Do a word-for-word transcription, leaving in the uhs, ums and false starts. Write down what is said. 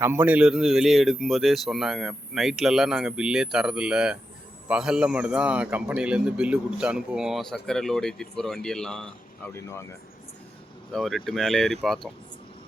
கம்பெனிலேருந்து வெளியே எடுக்கும்போதே சொன்னாங்க, நைட்லலாம் நாங்கள் பில்லே தரதில்ல, பகலில் மட்டும்தான் கம்பெனிலேருந்து பில்லு கொடுத்து அனுப்புவோம் சர்க்கரை லோடு ஏற்றிட்டு போகிற வண்டியெல்லாம் அப்படின்னுவாங்க. அதான் ஒரு எட்டு மேலே ஏறி பார்த்தோம்.